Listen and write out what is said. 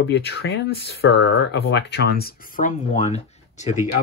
Will be a transfer of electrons from one to the other.